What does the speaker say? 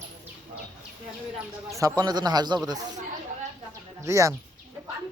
ছাপ্পানের জন্য হাঁস জবরদস্ত। রিয়ান।